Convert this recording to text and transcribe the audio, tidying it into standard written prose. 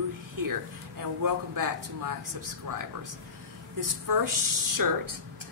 Here, and welcome back to my subscribers. This first shirt